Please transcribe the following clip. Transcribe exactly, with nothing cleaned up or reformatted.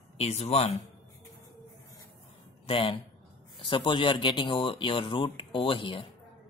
Is one, then suppose you are getting over your root over here.